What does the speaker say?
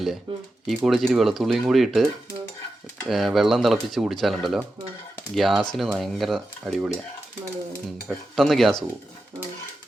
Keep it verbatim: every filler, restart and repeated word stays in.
ഈ കൂടെ ഇച്ചിരി വെളുത്തുള്ളിയും കൂടി ഇട്ട് ഏ, വെള്ളം തിളപ്പിച്ച് കുടിച്ചാലുണ്ടല്ലോ, ഗ്യാസിന് ഭയങ്കര അടിപൊളിയാണ്. പെട്ടെന്ന് ഗ്യാസ് പോകും.